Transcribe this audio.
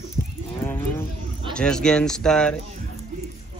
Just getting started.